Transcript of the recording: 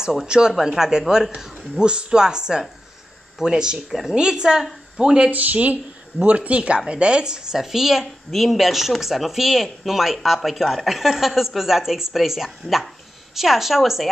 O ciorbă într-adevăr gustoasă. Puneți și cărniță, puneți și burtica, vedeți? Să fie din belșug, să nu fie numai apă chioară. Scuzați expresia. Da. Și așa o să